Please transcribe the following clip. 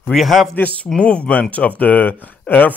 We have this movement of the air.